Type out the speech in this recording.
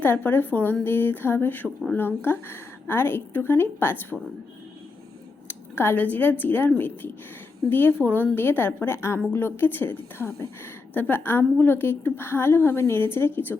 তারপরে ফোড়ন দিয়ে দিতে হবে শুকনো লঙ্কা আর একটুখানি পাঁচফোড়ন, কালো জিরা, জিরা আর মেথি দিয়ে ফোড়ন দিয়ে তারপরে আমগুলোকে ছেড়ে দিতে হবে। তারপর আমগুলোকে একটু ভালোভাবে নেড়ে চেড়ে কিছু।